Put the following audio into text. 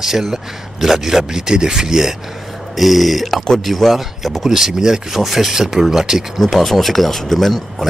De la durabilité des filières. Et en Côte d'Ivoire, il y a beaucoup de séminaires qui sont faits sur cette problématique. Nous pensons aussi que dans ce domaine, on